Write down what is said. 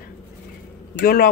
Yo lo